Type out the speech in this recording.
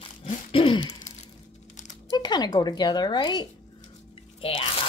They kind of go together, right? Yeah.